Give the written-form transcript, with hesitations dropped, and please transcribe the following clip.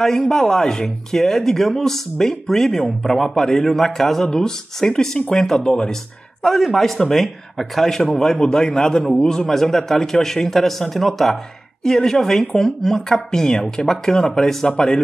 A embalagem, que é, digamos, bem premium para um aparelho na casa dos 150 dólares. Nada demais também, a caixa não vai mudar em nada no uso, mas é um detalhe que eu achei interessante notar. E ele já vem com uma capinha, o que é bacana para esses aparelhos.